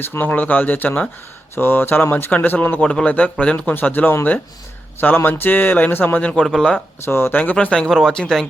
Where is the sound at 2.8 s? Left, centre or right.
Left.